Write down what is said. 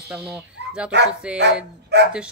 Jednostavno, zato što se